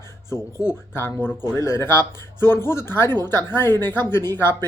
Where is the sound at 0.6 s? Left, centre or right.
Left.